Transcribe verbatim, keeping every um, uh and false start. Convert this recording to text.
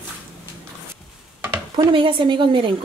Bueno, amigas y amigos, miren.